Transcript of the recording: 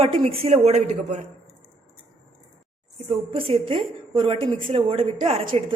வாட்டி மிக்சியில் ஓட விட்டுக்க போகிறேன். இப்போ உப்பு சேர்த்து ஒரு வாட்டி மிக்சியில் ஓட விட்டு அரைச்சி எடுத்து.